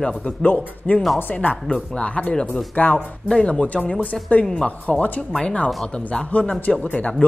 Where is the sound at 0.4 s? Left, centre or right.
Left.